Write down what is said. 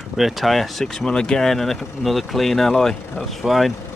Rear tyre 6mm again, and another clean alloy, that's fine.